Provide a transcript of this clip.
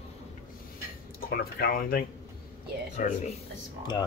Corner for Colin, you think? Yeah, maybe. A small. No.